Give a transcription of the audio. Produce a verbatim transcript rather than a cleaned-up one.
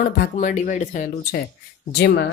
ભાગમાં ડિવાઈડ થયેલું છે, જેમાં.